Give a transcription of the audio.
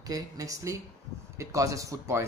Okay, nextly, it causes food poisoning.